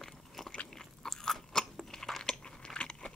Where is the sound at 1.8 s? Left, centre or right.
Centre.